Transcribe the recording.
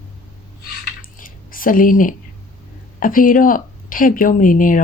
14နှစ်အဖေတော့ထည့်ပြောမနေနဲ့။